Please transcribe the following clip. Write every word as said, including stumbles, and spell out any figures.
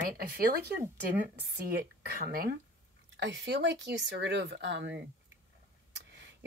Right? I feel like you didn't see it coming. I feel like you sort of, um,